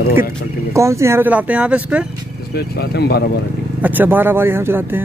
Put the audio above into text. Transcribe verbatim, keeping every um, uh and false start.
कौन सी हैरो चलाते हैं आप इस पे? इस पे चलाते हैं बारह बारह की। अच्छा, बारह बारह हैरो चलाते हैं।